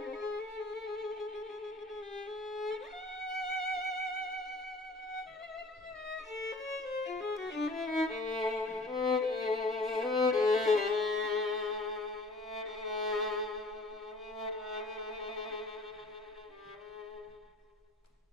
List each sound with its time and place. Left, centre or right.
0.0 s music: centre
0.7 s violin: centre
3.3 s music: centre
7.4 s music: left
7.7 s music: centre
14.3 s violin: centre